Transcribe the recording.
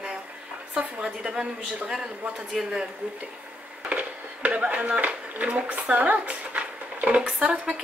هنايا. صافي وغادي دابا نوجد غير البواطه ديال ال goûter. دابا أنا المكسرات ما.